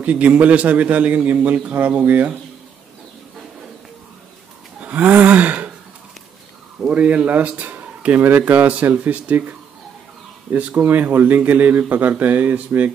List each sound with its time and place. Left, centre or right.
0.0 s a man's voice: right
4.7 s a sound: right
5.2 s speech: right
6.9 s a man's voice: right
7.8 s a sound: right
8.4 s speech: right